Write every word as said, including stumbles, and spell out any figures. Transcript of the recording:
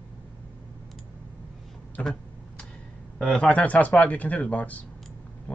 Okay. Uh, five times top spot, get contenders box.